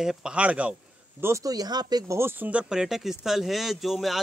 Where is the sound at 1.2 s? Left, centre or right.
Right.